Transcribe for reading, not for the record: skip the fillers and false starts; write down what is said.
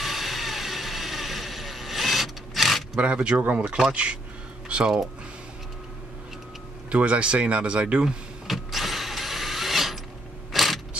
But I have a drill gun with a clutch, so do as I say, not as I do.